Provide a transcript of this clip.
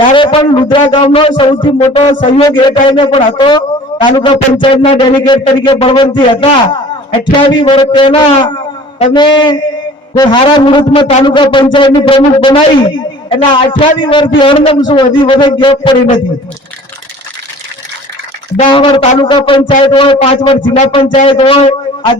ત્યારે પણ લુદ્રા ગામનો સૌથી મોટો સહયોગ એ ટાઈમે પણ હતો. તાલુકા પંચાયતના ડેલિગેટ તરીકે બળવંતજી હતા. 28 વર્ષ પહેલા તમે કોઈ હારા મુહૂર્તમાં તાલુકા પંચાયતની પ્રમુખ બનાવી, એટલે 28 વર્ષથી અણનમ શું હજી વધે ગેપ પડી નથી. 10 વર્ષ તાલુકા પંચાયત હોય, 5 વર્ષ જિલ્લા પંચાયત હોય, આ.